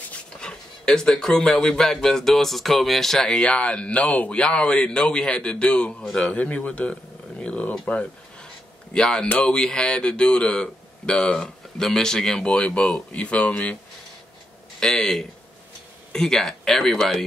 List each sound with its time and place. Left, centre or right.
0.4 s speech: centre
14.8 s speech: centre